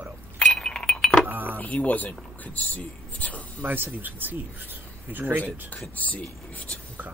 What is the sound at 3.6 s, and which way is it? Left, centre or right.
Speech, right.